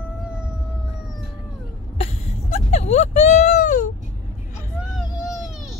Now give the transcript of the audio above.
Woohoo!